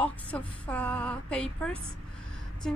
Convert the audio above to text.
Box of papers.